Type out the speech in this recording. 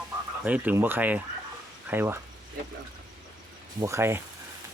เฮ้ย ตึงบ่ไข่ ไข่วะ บ่ไข่